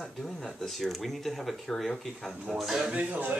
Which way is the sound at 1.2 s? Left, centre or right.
Centre.